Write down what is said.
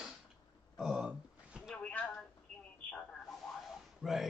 Yeah, we haven't seen each other in a while. Right.